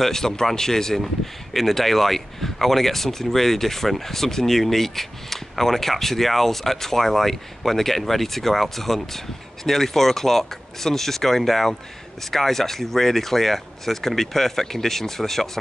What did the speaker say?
Perched on branches in the daylight. I want to get something really different, something unique. I want to capture the owls at twilight when they're getting ready to go out to hunt. It's nearly 4 o'clock, the sun's just going down, the sky's actually really clear, so it's going to be perfect conditions for the shots I'm